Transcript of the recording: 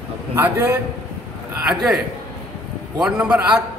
આજે ward number 8.